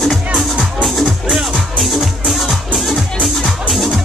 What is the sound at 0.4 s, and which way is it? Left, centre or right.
Music, centre.